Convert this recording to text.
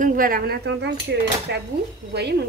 Donc voilà, en attendant que ça bout, vous voyez mon